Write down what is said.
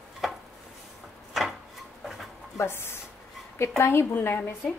बस इतना ही भुनना है हमें इसे।